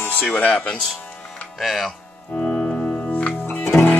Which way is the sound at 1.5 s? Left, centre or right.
Centre.